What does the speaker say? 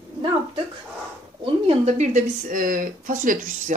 Ne yaptık? Onun yanında bir de biz fasulye turşusu.